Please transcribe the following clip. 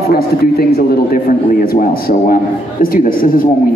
For us to do things a little differently as well. So let's do this. This is one we